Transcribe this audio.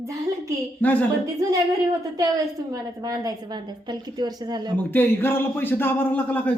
झालं की. नाही झालं. पण ते जुन्या घरी होतं त्यावेळेस तुम्ही मला बांधायचं बांधायचं, त्याला किती वर्ष झालं? मग ते घराला पैसे 10-12 लाख लागायचे.